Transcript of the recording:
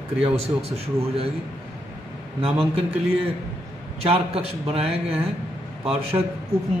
क्रिया उसी वक्त से शुरू हो जाएगी। नामांकन के लिए 4 कक्ष बनाए गए हैं। पार्षद, उप।